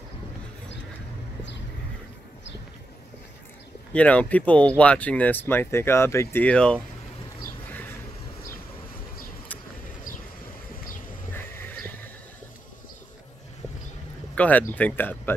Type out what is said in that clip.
You know, people watching this might think, oh, big deal. Go ahead and think that, but